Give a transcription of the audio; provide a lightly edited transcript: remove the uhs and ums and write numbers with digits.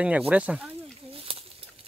Ña gruesa.